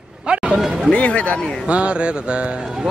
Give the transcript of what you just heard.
नहीं है, नहीं है। हाँ रे दादा।